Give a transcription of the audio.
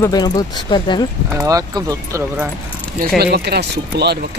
Babi, no byl to super den. Jo, jako bylo to dobré. Měli jsme dvakrát supla, dvakrát.